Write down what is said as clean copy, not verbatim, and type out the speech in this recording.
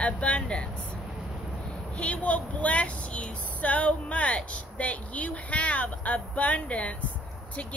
Abundance. He will bless you so much that you have abundance to give.